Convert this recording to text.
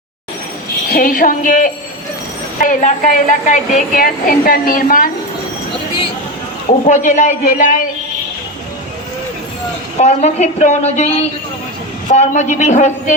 সেই সঙ্গে এলাকায় এলাকায় day care centre নির্মাণ, উপজেলায় জেলায় কর্মক্ষেত্র অনুযায়ী কর্মজীবী হোস্টেল।